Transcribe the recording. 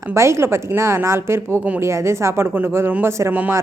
பைக்கில் பார்த்திங்கன்னா 4 பேர் போக முடியாது, சாப்பாடு கொண்டு போகிறது ரொம்ப சிரமமாக.